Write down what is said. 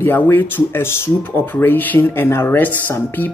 Their way to a swoop operation and arrest some people.